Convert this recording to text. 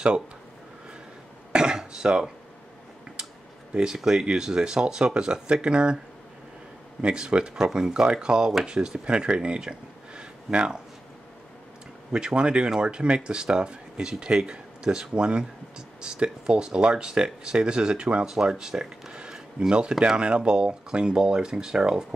Soap. So basically it uses a salt soap as a thickener mixed with propylene glycol, which is the penetrating agent. Now, what you want to do in order to make this stuff is you take this one stick, a large stick. Say this is a 2-ounce large stick. You melt it down in a bowl, clean bowl, everything's sterile, of course.